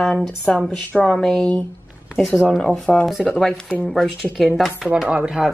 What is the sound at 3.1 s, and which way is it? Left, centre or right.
Speech, centre.